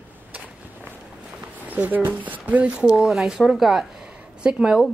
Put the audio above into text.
So they're really cool, and I sort of got sick. My old